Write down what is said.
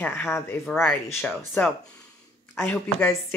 Can't have a variety show. So I hope you guys stay.